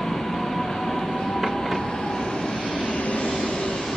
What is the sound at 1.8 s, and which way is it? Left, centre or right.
Vehicle, centre.